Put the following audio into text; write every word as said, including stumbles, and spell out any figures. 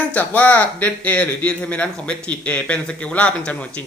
นื่องจากว่า det A หรือ determinant ของ matrix A เป็นสเกลาเป็นจำนวนจริง